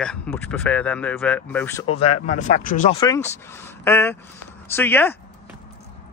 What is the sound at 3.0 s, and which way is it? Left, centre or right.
Speech, centre.